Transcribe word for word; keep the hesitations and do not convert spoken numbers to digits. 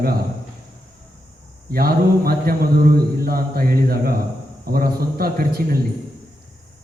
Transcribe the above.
ಯಾರೂ ಮಾಧ್ಯಮದವರು ಇಲ್ಲ ಅಂತ ಹೇಳಿದಾಗ ಅವರ ಸ್ವಂತ ಖರ್ಚಿನಲ್ಲಿ.